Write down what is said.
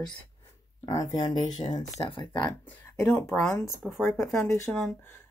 Foundation and stuff like that. I don't bronze before I put foundation on.